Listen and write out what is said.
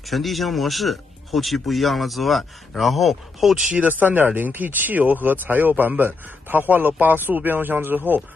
全地形模式后期不一样了之外，然后后期的 3.0T 汽油和柴油版本，它换了8速变速箱之后。